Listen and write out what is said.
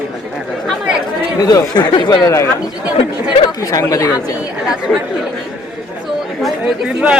আমার একদমই আমি যদি আমার নিজের কথা বলি, আমি রাজকুমার খেলিনি। সো যদি।